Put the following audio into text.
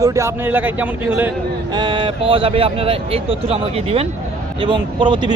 গরুটি আপনার এলাকায় কেমন কি হলে পাওয়া যাবে, আপনারা এই তথ্যটা আমাকে দিবেন এবং পরবর্তী।